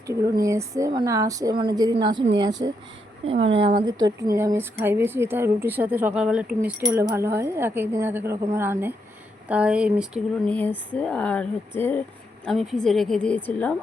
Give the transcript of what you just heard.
মিষ্টিগুলো নিয়ে এসছে, মানে আসে, মানে যেদিন আসে নিয়ে আসে। মানে আমাদের তো একটু নিরামিষ খাই বেশি, তাই রুটির সাথে সকালবেলা একটু মিষ্টি হলে ভালো হয়। এক এক দিন এক এক রকমের আনে, তাই এই মিষ্টিগুলো নিয়ে এসছে। আর হচ্ছে আমি ফ্রিজে রেখে দিয়েছিলাম।